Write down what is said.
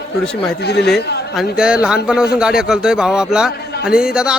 थोडीशी माहिती दिलेली आहे आणि त्या लहानपणापासून गाडी हकलतोय भाऊ आपला. आणि दादा.